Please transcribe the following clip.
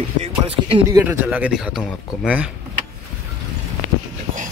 एक बार इसकी इंडिकेटर जला के दिखाता हूँ आपको मैं।